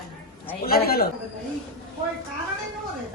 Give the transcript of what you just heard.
કોઈ કારણે ન રહે.